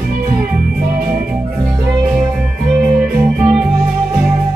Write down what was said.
(no speech)